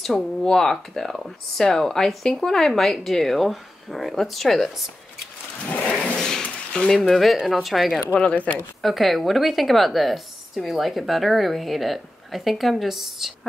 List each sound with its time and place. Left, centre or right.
0.0 s speech: centre
5.7 s a sound: left
6.1 s a sound: centre
6.8 s speech: centre
7.4 s speech: centre
8.1 s speech: left
8.8 s speech: centre